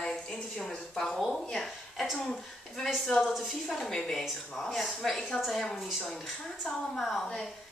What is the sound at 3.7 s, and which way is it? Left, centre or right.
A woman's voice, centre.